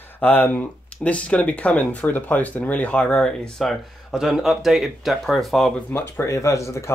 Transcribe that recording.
This is going to be coming through the post in really high rarity, so I've done an updated deck profile with much prettier versions of the cards.